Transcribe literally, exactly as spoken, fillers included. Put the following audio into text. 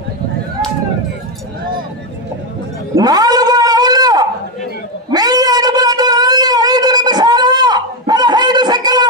నాలుగో రౌండ్ వెయ్యి అడుగుల దూరాన్ని ఐదు నిమిషాల పదహైదు సెకండ్ల.